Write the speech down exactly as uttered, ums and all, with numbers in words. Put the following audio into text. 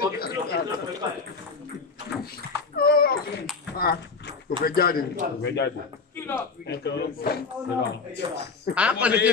Ah, kò fẹ́ jáde. Kò fẹ́ jáde. À ń kọ́ ni.